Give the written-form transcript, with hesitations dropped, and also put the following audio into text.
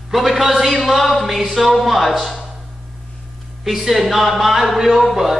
But because He loved me so much, He said, not my will, but